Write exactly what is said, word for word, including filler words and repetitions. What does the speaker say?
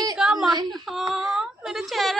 का हाँ, मेरा चेहरा।